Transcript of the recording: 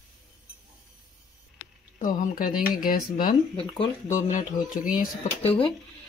तो हम कर देंगे गैस बंद। बिल्कुल 2 मिनट हो चुकी हैं इसे पकते हुए।